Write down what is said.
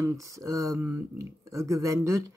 gewendet.